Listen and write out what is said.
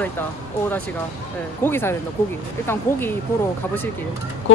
있다. 오다시가. 네, 고기 사야 된다. 고기. 일단 고기 보러 가보실게요.